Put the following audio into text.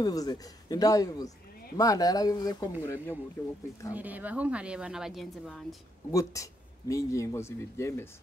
Bivuze indabivuze, Imana yarabivuze ko muremye mu buryo bwo kwitabwaho. Nirebaho nkareba na bagenzi banjye. Gute? Ni ingingo zibiryemeza.